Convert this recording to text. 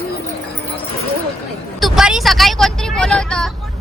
दुपारी सकाळी कोणतरी बोलवतं.